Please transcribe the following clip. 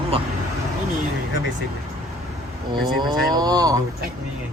บ่ ไม่มีเครื่องเบนซิน โอ้ เบนซินมันใช้ลมดูดจากนี่ไง